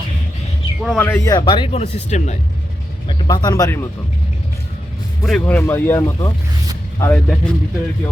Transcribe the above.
কোনো মানে বাড়ির কোনো সিস্টেম নাই, একটা বাতান বাড়ির মতো, পুরো ঘরের ইয়ার মতো। আর এই দেখেন ভিতরের কি।